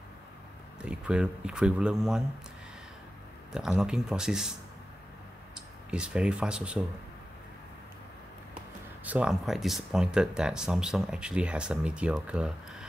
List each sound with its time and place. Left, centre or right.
0.8 s speech: centre
3.5 s speech: centre
5.9 s speech: centre
9.0 s speech: centre